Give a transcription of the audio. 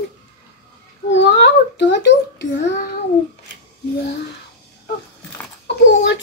Wow, দাদু দাও।